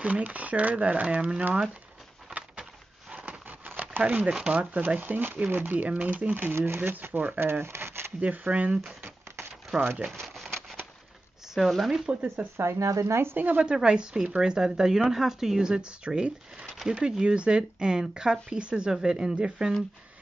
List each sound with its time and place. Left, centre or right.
0.0 s speech: right
3.1 s a sound: right
4.0 s speech: right
4.8 s speech: right
6.5 s speech: right
8.2 s speech: right
9.7 s speech: centre
10.2 s shuffling cards: centre
11.5 s speech: centre
12.1 s speech: right
12.5 s speech: right
13.4 s speech: right
13.7 s speech: centre